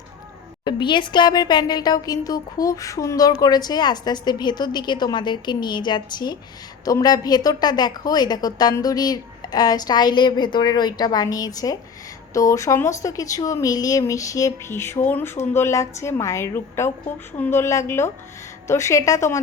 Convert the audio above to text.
BS ক্লাবের প্যান্ডেলটাও কিন্তু খুব সুন্দর করেছে। আস্তে আস্তে ভেতর দিকে তোমাদেরকে নিয়ে যাচ্ছি, তোমরা ভেতরটা দেখো। এই দেখো তান্দুরির স্টাইলে ভেতরের ওইটা বানিয়েছে। তো সমস্ত কিছু মিলিয়ে মিশিয়ে ভীষণ সুন্দর লাগছে, মায়ের রূপটাও খুব সুন্দর লাগলো। তো সেটা তোমাদের।